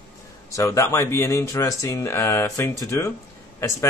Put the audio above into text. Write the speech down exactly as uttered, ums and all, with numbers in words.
So that might be an interesting uh, thing to do, especially.